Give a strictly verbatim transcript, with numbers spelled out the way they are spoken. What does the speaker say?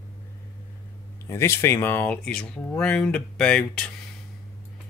Now this female is round about